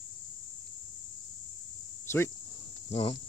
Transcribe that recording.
Sweet. Well,